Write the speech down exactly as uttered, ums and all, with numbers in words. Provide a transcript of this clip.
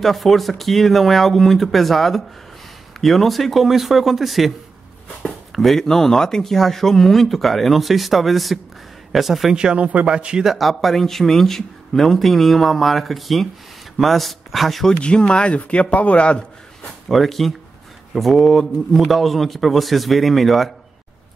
Força aqui, ele não é algo muito pesado. E eu não sei como isso foi acontecer. Não, notem que rachou muito, cara. Eu não sei se talvez esse, essa frente já não foi batida. Aparentemente não tem nenhuma marca aqui. Mas rachou demais, eu fiquei apavorado. Olha aqui. Eu vou mudar o zoom aqui para vocês verem melhor.